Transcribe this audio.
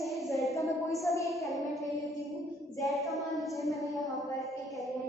Z का मैं कोई सा भी एक एलिमेंट ले लेती हूँ। Z का मान लीजिए मैंने यहाँ पर एक एलिमेंट।